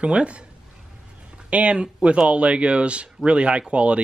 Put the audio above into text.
With. And with all Legos, really high quality.